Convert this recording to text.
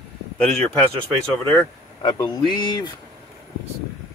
That is your passenger space over there. I believe.